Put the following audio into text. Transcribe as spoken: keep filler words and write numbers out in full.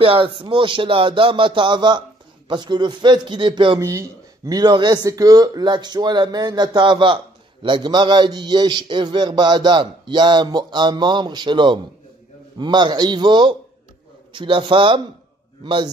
Parce que le fait qu'il est permis, mais il en reste, c'est que l'action elle amène la ta'ava. La Gemara dit yesh ever ba'adam. Il y a un, un membre chez l'homme. Mar'ivo, tu la femme.